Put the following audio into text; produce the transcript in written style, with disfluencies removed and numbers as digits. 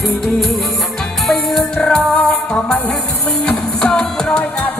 ดีๆไปยืนรอก็ไม่เห็นมี200 นาที